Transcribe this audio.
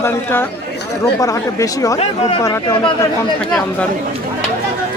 আমদানিটা রোববার হাটে বেশি হয়, বুধবার হাটে অনেকটা কম থাকে আমদানি।